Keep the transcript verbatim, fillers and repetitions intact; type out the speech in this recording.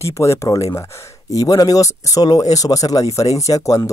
tipo de problema. Y bueno amigos, solo eso va a ser la diferencia cuando